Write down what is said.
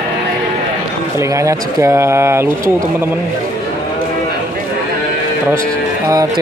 Telinganya juga lucu teman-teman. Terus.